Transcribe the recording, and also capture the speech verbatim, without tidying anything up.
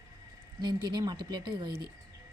నేను తినే మట్టి ప్లేట్ ఇగో ఇది.